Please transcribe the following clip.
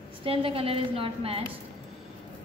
Still the color is not matched.